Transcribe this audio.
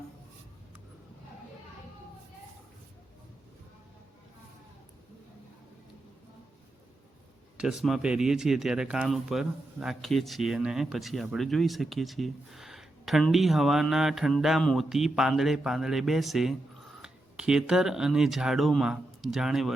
ચશ્મા પહેરીએ છીએ ત્યારે કાન ઉપર રાખીએ છીએ અને પછી આપણે જોઈ શકીએ છીએ. ઠંડી હવાના ઠંડા મોતી પાંદડે પાંદડે બેસે, ખેતર અને ઝાડોમાં જાણે.